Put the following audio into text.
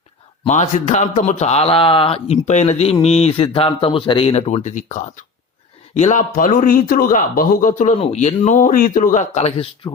మా సిద్ధాంతము చాలా ఇంపైనది, మీ సిద్ధాంతము సరైనటువంటిది కాదు. ఇలా పలు రీతులుగా బహుగతులను ఎన్నో రీతులుగా కలహిస్తూ.